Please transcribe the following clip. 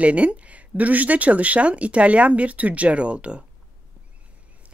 Lenin, Brüj'de çalışan İtalyan bir tüccar oldu.